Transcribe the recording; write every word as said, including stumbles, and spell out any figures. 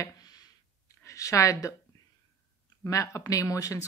शायद मैं अपने इमोशंस।